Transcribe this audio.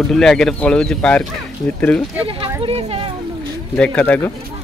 ଗୁଡୁଲି ଆଗରେ ପଳଉଛି ପାର୍କ ଭିତରକୁ, ଦେଖ ତାକୁ।